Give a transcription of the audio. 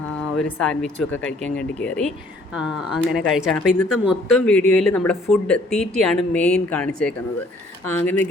ഒരു സാൻഡ്വിച്ചും ഒക്കെ കഴിക്കാൻ വേണ്ടി കയറി. അങ്ങനെ കഴിച്ചാണ്. അപ്പോൾ ഇന്നത്തെ മൊത്തം വീഡിയോയിൽ നമ്മുടെ ഫുഡ് തീറ്റയാണ് മെയിൻ കാണിച്ചേക്കുന്നത്. അങ്ങനെ.